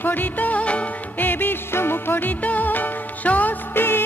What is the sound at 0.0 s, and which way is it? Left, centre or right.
Music, left.